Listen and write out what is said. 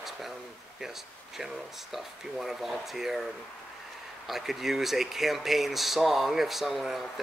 Bucksbaum, yes, general stuff. If you want to volunteer, and I could use a campaign song if someone out